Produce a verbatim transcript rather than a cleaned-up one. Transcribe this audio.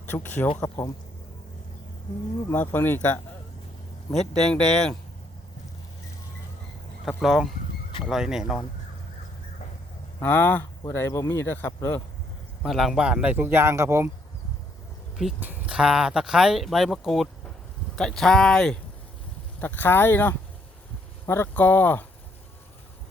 ชุกเขียวครับผม อื้อมาฝั่งนี้กะ เม็ดแดงแดงๆรับรองอร่อยแน่นอน อ่าผู้ใดบ่มีนะครับเด้อ มาหลังบ้านได้ทุกอย่างครับผม พริกข่าตะไคร้ใบมะกรูด กระชาย ตะไคร้เนาะ มะละกอ